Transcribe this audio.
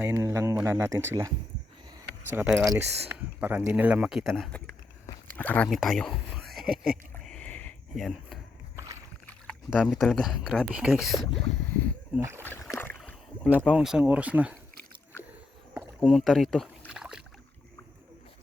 Ayun lang muna natin sila. Saka tayo alis para hindi nila makita na nakarami tayo. Yan. Dami talaga. Grabe, guys. You know, wala pa akong isang oras na pumunta rito.